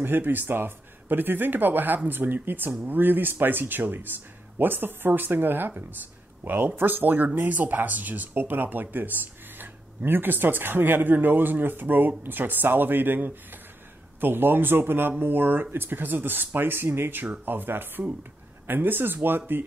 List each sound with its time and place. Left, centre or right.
0.0 s speech: right